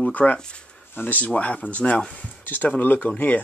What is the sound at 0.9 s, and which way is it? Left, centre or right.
Speech, left.